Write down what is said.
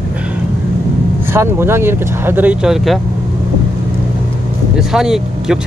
산 문양이 이렇게 잘 들어있죠. 이렇게 산이 겹쳐.